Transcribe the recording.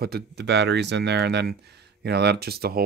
Put the batteries in there, and then, you know, that's just the whole.